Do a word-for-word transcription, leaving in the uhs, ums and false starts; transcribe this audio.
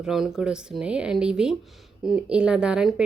Round కూడా వస్తున్నాయి. And ఇవి ఇలా దారానికి.